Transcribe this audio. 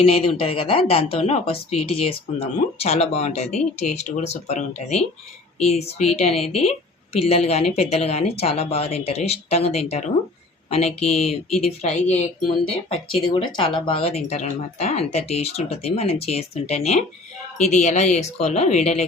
అనేది ఉంటుంది కదా, దాంతో ఒక స్వీట్ చేసుకుందాము. చాలా బాగుంటుంది, టేస్ట్ కూడా సూపర్గా ఉంటుంది. ఈ స్వీట్ అనేది పిల్లలు కానీ పెద్దలు కానీ చాలా బాగా తింటారు, ఇష్టంగా తింటారు. మనకి ఇది ఫ్రై చేయకముందే పచ్చిది కూడా చాలా బాగా తింటారు అనమాట. అంత టేస్ట్ ఉంటుంది మనం చేస్తుంటేనే. ఇది ఎలా చేసుకోవాలో వీడియోలో.